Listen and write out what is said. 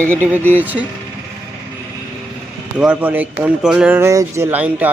নেগেটিভে দিয়েছি। দেওয়ার পরে এই কন্ট্রোলারের যে লাইনটা।